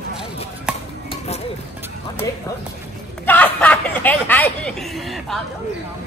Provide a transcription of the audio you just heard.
Trời ơi, vậy.